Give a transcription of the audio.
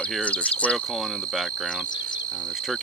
Here, there's quail calling in the background. There's turkey.